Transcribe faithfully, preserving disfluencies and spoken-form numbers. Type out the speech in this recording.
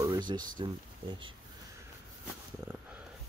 Resistant-ish. But.